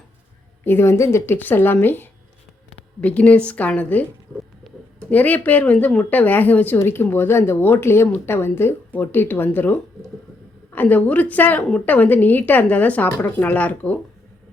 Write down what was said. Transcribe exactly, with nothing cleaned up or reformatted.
இது வந்து இந்த டிப்ஸ் எல்லாமே பிகினர்ஸ்க்கானது. நிறைய பேர் வந்து முட்டை வேக வச்சு உரிக்கும் போது அந்த ஓட்லேயே முட்டை வந்து ஒட்டிட்டு வந்துடும். அந்த உரிச்சா முட்டை வந்து நீட்டாக இருந்தால் தான் சாப்பிட்றதுக்கு நல்லாயிருக்கும்.